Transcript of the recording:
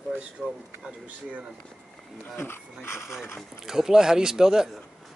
Very strong Andalusian and flamenco flavour. Copla, how do you spell that?